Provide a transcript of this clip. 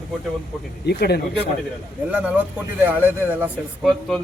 ಕೋಟಿ 1 ಕೋಟಿ ಈ ಕಡೆ. ಇವ್ರಿಗೆ ಕೊಟ್ಟಿದ್ದೀರಲ್ಲ. ಎಲ್ಲ 40 ಕೋಟಿ ಇದೆ, ಹಳೇದು ಎಲ್ಲ ಸೇರಿಸ್ಕೊಂಡು. 21.